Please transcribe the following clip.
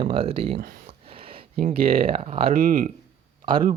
மாதிரி இங்கே அருள்.